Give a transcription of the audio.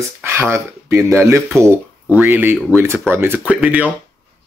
Have been there. Liverpool really, really surprised me. It's a quick video.